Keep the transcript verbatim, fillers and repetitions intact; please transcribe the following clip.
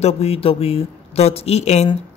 w w dot e n.